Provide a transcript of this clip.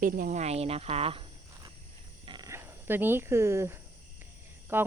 เป็นยังไงนะคะ ตัวนี้คือ กอง